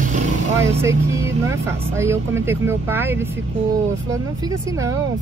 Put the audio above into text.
Ó, eu sei que não é fácil. Aí eu comentei com meu pai, ele ficou, falou, não fica assim não.